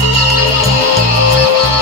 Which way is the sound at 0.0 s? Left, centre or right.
Right.